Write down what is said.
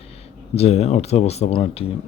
যে অর্থ ব্যবস্থাপনাটি।